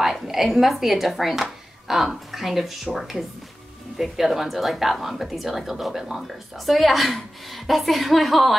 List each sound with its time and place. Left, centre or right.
0.0 s speech: centre